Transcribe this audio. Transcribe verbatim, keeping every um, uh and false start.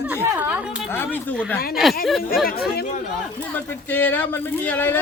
ท้าพิสูจน์นะ ไหนไหนแอดมินก็อยากชิม นี่มันเป็นเจแล้วมันไม่มีอะไรแล้ว